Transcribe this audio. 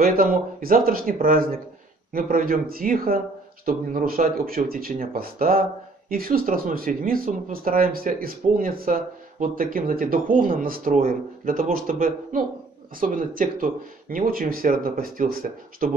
Поэтому и завтрашний праздник мы проведем тихо, чтобы не нарушать общего течения поста. И всю Страстную Седмицу мы постараемся исполниться вот таким, знаете, духовным настроем, для того, чтобы, ну, особенно те, кто не очень усердно постился, чтобы